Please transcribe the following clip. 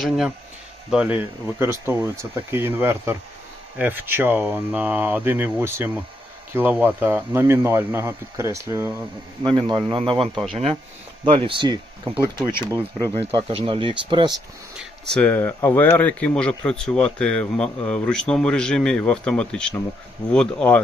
Далі використовується такий інвертор FCHAO на 1,8 кВт номінального, підкреслюю, номінального навантаження. Далі всі комплектуючі були придбані також на AliExpress. Це АВР, який може працювати в ручному режимі і в автоматичному. Ввод А.